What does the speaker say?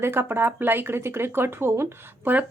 कपडा आपला इकडे तिकडे कट होऊन परत.